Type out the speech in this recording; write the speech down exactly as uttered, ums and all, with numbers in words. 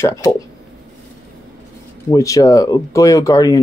Trap Hole, which uh, Goyo Guardian.